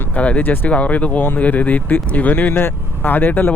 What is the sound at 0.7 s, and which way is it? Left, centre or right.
Speech, left.